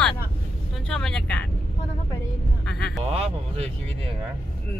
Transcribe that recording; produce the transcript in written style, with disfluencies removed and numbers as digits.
ต้นชอบบรรยากาศ พ่อนั้นไปได้ยินนะ อ่ะฮะ อ๋อผมซื้อชีวิตเองนะ